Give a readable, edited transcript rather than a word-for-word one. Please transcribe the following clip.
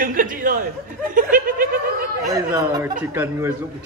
Trứng của chị rồi. Bây giờ chỉ cần người dụng.